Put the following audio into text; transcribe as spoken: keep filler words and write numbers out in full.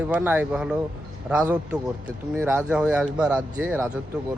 না, আইবা হলো রাজত্ব করতে। তুমি রাজা হয়ে আসবা রাজ্যে, রাজত্ব করবা।